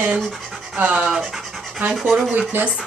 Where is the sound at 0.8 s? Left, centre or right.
Right.